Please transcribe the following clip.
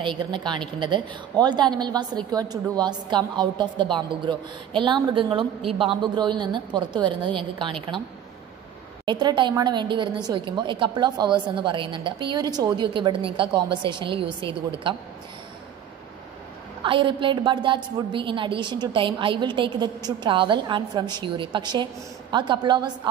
ടൈഗറിനെ കാണിക്കേണ്ടത്. All the animal was required to do was come out of the bamboo grove. എല്ലാ മൃഗങ്ങളും ഈ bamboo ഗ്രോവിൽ നിന്ന് പുറത്തു വരുന്നത് ഞങ്ങൾക്ക് കാണിക്കണം. എത്ര ടൈമാണ് വേണ്ടി വരുന്നത് ചോദിക്കുമ്പോൾ A couple of hours എന്ന് പറയുന്നുണ്ട്. അപ്പോൾ ഈ ഒരു ചോദ്യമൊക്കെ ഇവിടെ നിങ്ങൾക്ക് ആ കോൺവെർസേഷനിൽ യൂസ് ചെയ്ത് കൊടുക്കാം. I replied, "But that would be in addition to time I will take the to travel and from Shiuri." പക്ഷേ ആ കപ്പിൾ അവേഴ്സ്.